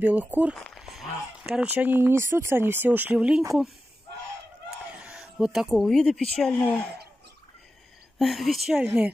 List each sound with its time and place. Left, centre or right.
0.0 s speech: right
0.7 s a sound: centre
1.6 s speech: right
5.2 s speech: centre
6.6 s a woman's voice: centre
8.2 s speech: centre
8.8 s speech: right